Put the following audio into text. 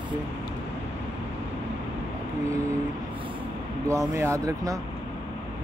बाकी दुआ में याद रखना।